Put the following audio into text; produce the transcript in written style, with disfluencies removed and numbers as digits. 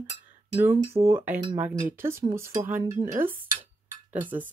Nirgendwo ein Magnetismus vorhanden ist. Das ist